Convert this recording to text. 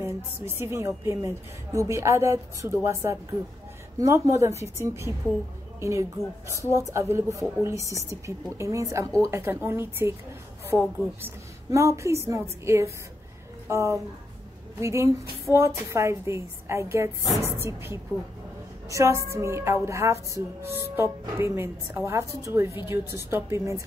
Receiving your payment, you'll be added to the WhatsApp group. Not more than 15 people in a group. Slot available for only 60 people. It means I can only take 4 groups. Now please note, if within 4 to 5 days I get 60 people, trust me, I would have to stop payment. I will have to do a video to stop payment.